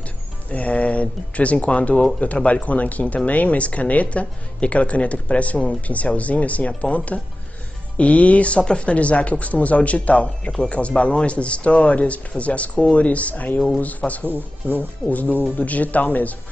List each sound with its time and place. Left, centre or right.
0.5 s speech: left